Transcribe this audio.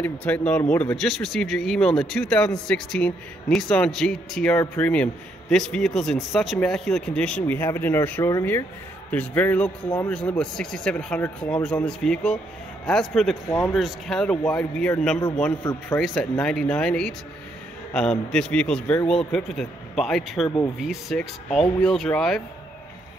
From Titan Automotive. I just received your email on the 2016 Nissan GT-R Premium. This vehicle is in such immaculate condition. We have it in our showroom here. There's very low kilometers, only about 6,700 kilometers on this vehicle. As per the kilometers, Canada-wide, we are number one for price at 99,800. This vehicle is very well equipped with a bi-turbo V6 all-wheel drive.